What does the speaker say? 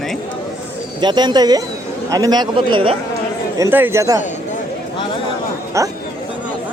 జత ఎంత ఇవి? అన్ని మేకపోతులే కదా? ఎంత ఇవి జత? ఆ?